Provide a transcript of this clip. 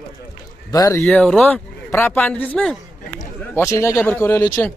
1 yevro. Propan dedingizmi? Oching aka, bir ko'raylikchi.